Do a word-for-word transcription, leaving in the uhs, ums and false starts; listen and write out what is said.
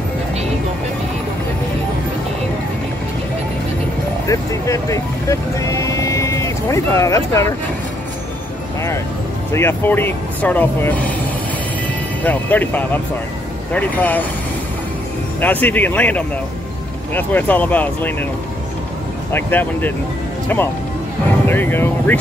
fifty eagle, fifty eagle, fifty eagle, fifty eagle, fifty, fifty, fifty, fifty. fifty, fifty, fifty, twenty-five. That's better. All right. So you got forty to start off with. No, thirty-five. I'm sorry. thirty-five. Now let's see if you can land them, though. That's what it's all about, is landing them. Like that one didn't. Come on. There you go. Reach.